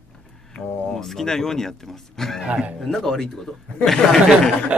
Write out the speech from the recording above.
もう好きなようにやってます。はい。仲悪いってこと？